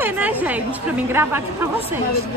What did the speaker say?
Né, gente? Pra mim gravar aqui pra vocês.